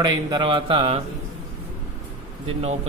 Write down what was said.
అయిన తర్వాత దీన్ని ఓపెన్.